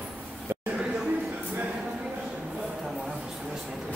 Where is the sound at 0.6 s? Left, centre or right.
Right.